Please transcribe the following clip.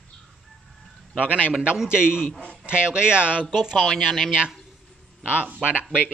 Rồi cái này mình đóng chi theo cái cốt phôi nha anh em nha. Đó, và đặc biệt.